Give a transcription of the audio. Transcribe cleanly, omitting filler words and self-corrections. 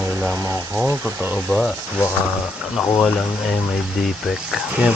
Malalaman ko kung totoo ba. Baka nakuha lang ay may defect. Kaya.